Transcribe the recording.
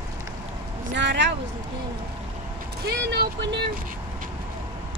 Nah, that was the can opener. Can opener.